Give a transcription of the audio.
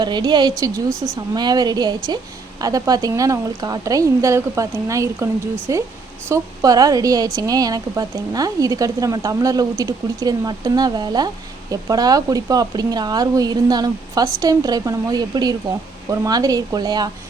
Ready ஆயிடுச்சு juice, செம்மையாகவே ready ஆயிடுச்சு. அதை பார்த்தீங்கன்னா நான் உங்களுக்கு காட்டுறேன். இந்த அளவுக்கு பார்த்தீங்கன்னா இருக்கணும் ஜூஸு. சூப்பராக ரெடி ஆயிடுச்சுங்க. எனக்கு பார்த்தீங்கன்னா இதுக்கடுத்து நம்ம டம்ளரில் ஊற்றிட்டு குடிக்கிறது மட்டும்தான் வேலை. எப்படா குடிப்போம் அப்படிங்கிற ஆர்வம் இருந்தாலும் first time try பண்ணும்போது எப்படி இருக்கும், ஒரு மாதிரி இருக்கும் இல்லையா?